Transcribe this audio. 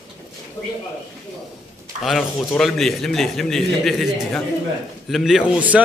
أنا الخوت ورا المليح المليح المليح المليح اللي تدي، ها المليح.